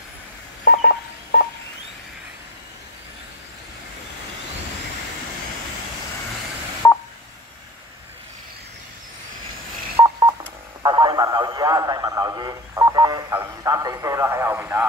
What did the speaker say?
阿世文留意啊，世文留意，頭車頭二三四車都喺後邊啊。